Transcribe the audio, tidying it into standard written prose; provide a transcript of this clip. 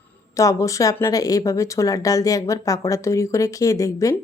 তো অবশ্যই আপনারা এইভাবে ছোলার ডাল দিয়ে একবার পাকোড়া তৈরি করে খেয়ে দেখবেন।